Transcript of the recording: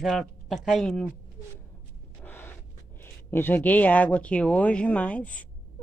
Ela tá caindo. Eu joguei água aqui hoje, mas...